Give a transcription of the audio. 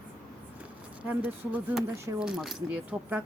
Hem de suladığımda şey olmasın diye toprak.